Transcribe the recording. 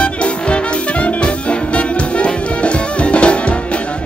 (no speech)